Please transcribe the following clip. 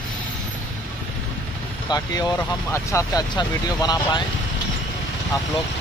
ताकि और हम अच्छा से अच्छा वीडियो बना पाएँ। आप लोग।